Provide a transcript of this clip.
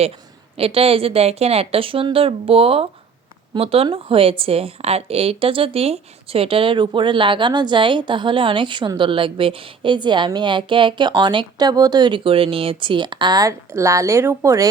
এটা এই যে দেখেন একটা সুন্দর বো মতন হয়েছে। আর এইটা যদি সোয়েটারের উপরে লাগানো যায় তাহলে অনেক সুন্দর লাগবে। এই যে আমি একে একে অনেকটা বো তৈরি করে নিয়েছি। আর লালের উপরে।